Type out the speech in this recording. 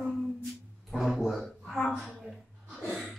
थोड़ा पुअर। हाँ।